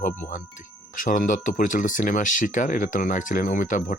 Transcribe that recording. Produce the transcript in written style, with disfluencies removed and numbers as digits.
মহান্তি। শরণ দত্ত পরিচালিত সিনেমা শিকার, এটাতে নায়ক ছিলেন অমিতাভ।